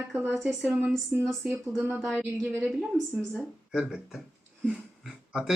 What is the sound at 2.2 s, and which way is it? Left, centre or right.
Speech, right.